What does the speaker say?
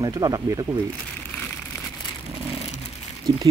Này rất là đặc biệt đó quý vị. Chim.